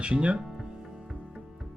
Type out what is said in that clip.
Значення.